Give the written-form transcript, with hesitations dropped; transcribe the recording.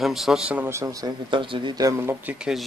الصلاة والسلام على المرسلين في درس جديدة من l'optique.